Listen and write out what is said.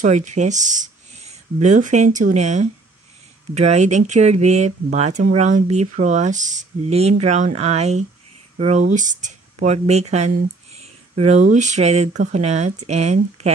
Swordfish, bluefin tuna, dried and cured beef, bottom round beef roast, lean round eye, roast, pork bacon, roast shredded coconut, and